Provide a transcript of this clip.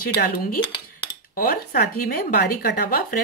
डालूंगी और साथ ही में बारीक कटा हुआ फ्रेश।